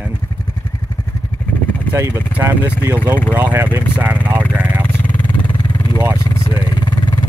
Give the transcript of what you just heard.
I tell you, by the time this deal's over, I'll have him signing autographs. You watch and see.